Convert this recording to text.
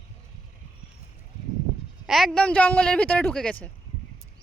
একদম জঙ্গলের ভিতরে ঢুকে গেছে।